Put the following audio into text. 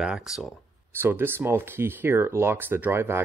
Axle. So this small key here locks the drive